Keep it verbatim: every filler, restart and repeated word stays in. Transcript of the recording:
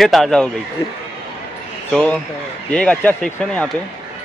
ताज़ा हो गई। तो ये एक अच्छा सेक्शन है यहाँ पे।